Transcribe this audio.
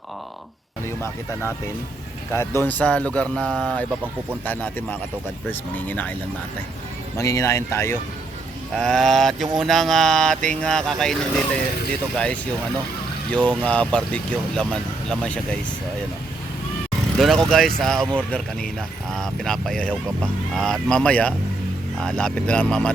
Ano yung makita natin. Kahit doon sa lugar na iba pang pupuntahan natin, mga katukad friends, manginginain lang natin. Manginginain tayo. At yung unang ating kakainin dito guys, yung ano, yung barbecue, laman siya guys. So, ayun oh. Doon ako guys, umorder kanina. Pinapaihaw ko pa. At mamaya, lapit na lang mama.